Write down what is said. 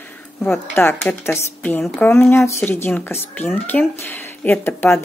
Вот так, это спинка у меня, серединка спинки. Это под.